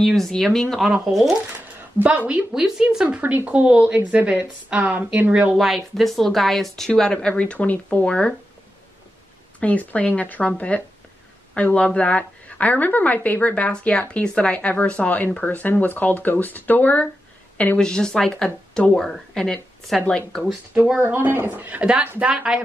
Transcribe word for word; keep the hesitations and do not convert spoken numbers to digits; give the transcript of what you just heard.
Museuming on a whole. But we, we've seen some pretty cool exhibits um, in real life. This little guy is two out of every twenty-four. And he's playing a trumpet. I love that. I remember my favorite Basquiat piece that I ever saw in person was called Ghost Door. And it was just like a door, and it said like ghost door on it. It's, that, that I have.